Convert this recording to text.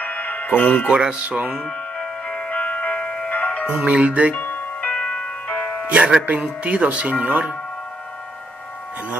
Con un corazón humilde y arrepentido, Señor, de no